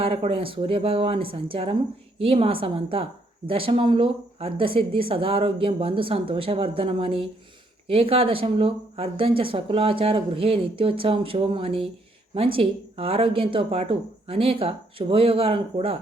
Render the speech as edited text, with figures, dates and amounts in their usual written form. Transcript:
కారకుడైన సూర్యభగవాని సంచారము ఈ మాసమంతా దశమంలో అర్ధసిద్ధి సదారోగ్యం బంధు సంతోషవర్ధనమని, ఏకాదశంలో అర్ధంచ స్వకులాచార గృహే నిత్యోత్సవం శుభం అని మంచి ఆరోగ్యంతో పాటు అనేక శుభయోగాలను కూడా.